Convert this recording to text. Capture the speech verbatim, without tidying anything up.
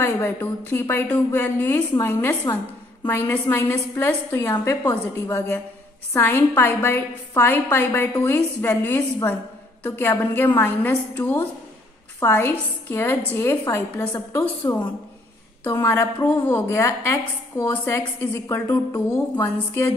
Pi by two, three pi two value is minus one, minus minus plus, तो यहाँ पे positive आ गया। Sine pi by five pi by two is value is one, तो क्या बन गया minus two five square j five plus up to so on. तो हमारा prove हो गया x cos x is equal to two one square।